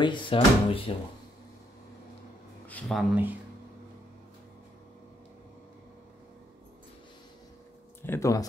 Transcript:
Санузел с ванной. Это у нас